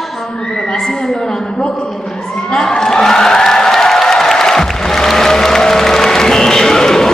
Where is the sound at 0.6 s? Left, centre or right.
Centre.